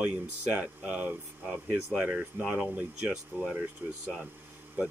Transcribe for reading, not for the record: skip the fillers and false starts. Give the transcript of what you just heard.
Set of his letters, not only just the letters to his son, but